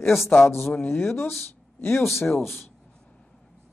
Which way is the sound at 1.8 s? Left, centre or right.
Left.